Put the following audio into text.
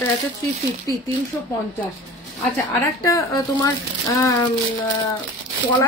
আছে 350, 350। আচ্ছা, আর একটা তোমার পলা।